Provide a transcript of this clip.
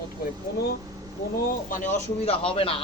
করে কোনো কোনো মানে অসুবিধা হবে না।